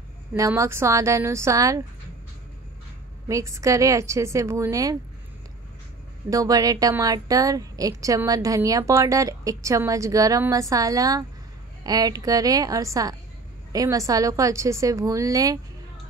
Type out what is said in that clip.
नमक स्वाद अनुसार। मिक्स करें, अच्छे से भूनें। 2 बड़े टमाटर, 1 चम्मच धनिया पाउडर, 1 चम्मच गरम मसाला ऐड करें और सारे मसालों को अच्छे से भून लें।